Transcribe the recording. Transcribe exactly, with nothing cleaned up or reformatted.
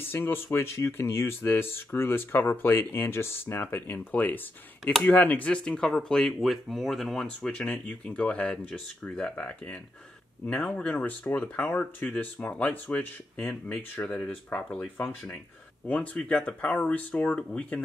Single switch, you can use this screwless cover plate and just snap it in place. If you had an existing cover plate with more than one switch in it, you can go ahead and just screw that back in. Now we're gonna restore the power to this smart light switch and make sure that it is properly functioning. Once we've got the power restored, we can